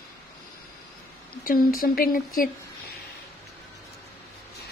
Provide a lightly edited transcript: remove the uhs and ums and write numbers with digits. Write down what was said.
Jangan sampai nge-cheat.